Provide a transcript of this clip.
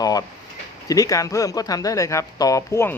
อด ทีนี้การเพิ่มก็ทำได้เลยครับ ต่อพ่วง